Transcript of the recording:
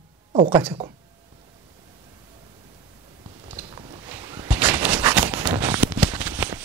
أوقاتكم.